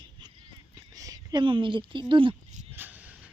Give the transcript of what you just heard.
इकडे मम्मी देते धुणं.